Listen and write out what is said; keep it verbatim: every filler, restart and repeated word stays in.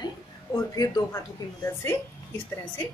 और फिर दो हाथों की मदद से इस तरह से।